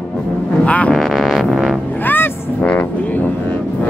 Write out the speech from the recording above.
Ah. Yes!